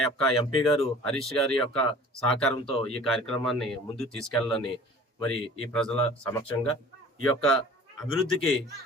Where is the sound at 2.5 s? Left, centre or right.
Left.